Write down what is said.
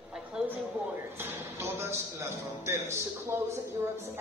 By closing borders. Todas las fronteras. To close Europe's.